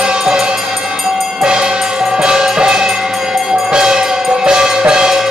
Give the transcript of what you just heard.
(no speech)